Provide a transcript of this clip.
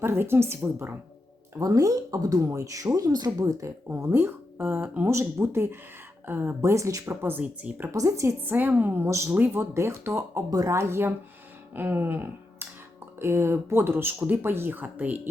Перед якимсь вибором. Вони обдумують, що їм зробити. У них можуть бути безліч пропозицій. Пропозиції — це, можливо, дехто обирає подорож, куди поїхати.